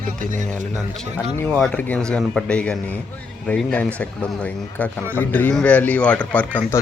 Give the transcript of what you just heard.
తినేయాలి లంచ్. అన్ని water games కనపడ్డాయి కానీ రెయిన్ డ్యాన్స్ ఎక్కడుందో ఇంకా కనపడలేదు. ఈ dream valley water park అంతా.